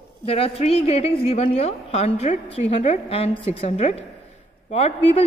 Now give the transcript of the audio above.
There are three gratings given here, 100, 300 and 600. What we will